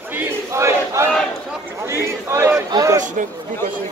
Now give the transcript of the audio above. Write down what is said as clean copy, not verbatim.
Schließt euch an! Schließt euch an!